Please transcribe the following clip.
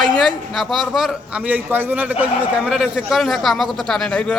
নাই, না পাওয়ার পর আমি এই কয়েকজনের কইছি যে ক্যামেরাটা চেক করেন, হ্যাঁ আমাকে তো টানে না।